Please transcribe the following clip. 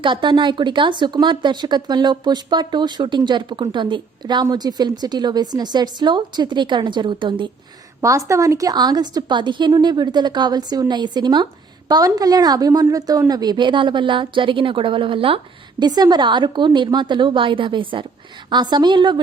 కథానాయకుడిగా సుకుమార్ దర్శకత్వంలో Pushpa 2 shooting జరుపుకుంటోంది. Ramoji film సిటీలో వేసిన సెట్స్ లో చిత్రీకరణ జరుగుతోంది. వాస్తవానికి ఆగస్టు 15నే విడుదల కావాల్సి ఉన్న ఈ సినిమా పవన్ కళ్యాణ్ అభిమానులతో ఉన్న విభేదాల వల్ల, జరిగిన గొడవల వల్ల డిసెంబర్ 6కు నిర్మాతలు వాయిదా వేశారు. ఆ సమయంలో